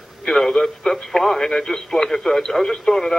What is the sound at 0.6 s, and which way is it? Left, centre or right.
Speech, centre.